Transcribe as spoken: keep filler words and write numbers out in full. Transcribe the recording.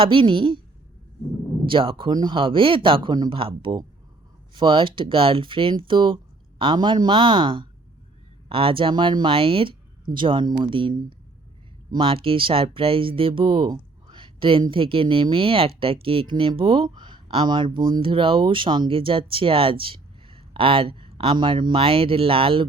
ভাবিনি, যখন হবে তখন ভাববো। ফার্স্ট গার্লফ্রেন্ড তো আমার মা। আজ আমার মায়ের জন্মদিন, মাকে সারপ্রাইজ দেব। ট্রেন থেকে নেমে একটা কেক নেব। আমার বন্ধুরাও সঙ্গে যাচ্ছে আজ। আর আমার মায়ের লাল।